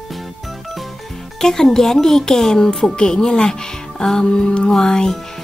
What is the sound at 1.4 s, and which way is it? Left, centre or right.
Speech, centre.